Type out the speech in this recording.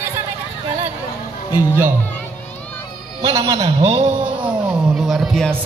Sampai ketinggalan loh. Iya. Mana-mana? Oh, luar biasa.